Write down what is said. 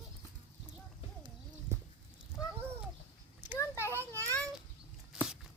นุ่นไปเฮ็ดหยัง?